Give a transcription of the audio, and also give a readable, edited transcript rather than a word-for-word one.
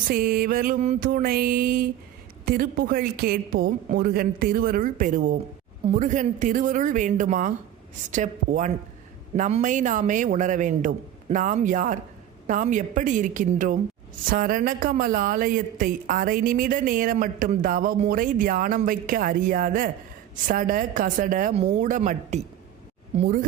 சேவலும் துணை. திருப்புகழ் கேட்போம், முருகன் திருவருள் பெறுவோம். முருகன் திருவருள் வேண்டுமா? ஸ்டெப் 1, நம்மை நாமே உணர வேண்டும். நாம் யார்? நாம் எப்படி இருக்கின்றோம்? சரணகமலாலயத்தை அரை நிமிட நேரம் மட்டும் தவமுறை தியானம் வைக்க அறியாத சட கசட மூட மட்டி. முருக.